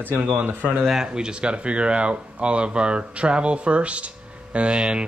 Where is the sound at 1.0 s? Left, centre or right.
Centre.